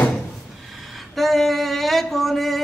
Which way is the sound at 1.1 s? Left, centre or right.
Centre.